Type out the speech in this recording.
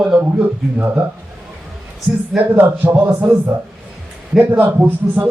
Olaylar oluyor ki dünyada. Siz ne kadar çabalasanız da, ne kadar koştursanız